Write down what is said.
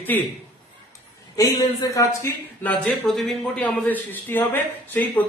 এই লেন্সের কাজ কি না, যে প্রতিবিম্বটি আমাদের সৃষ্টি হবে সেই।